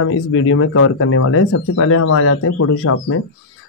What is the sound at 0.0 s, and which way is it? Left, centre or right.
A man's voice, left.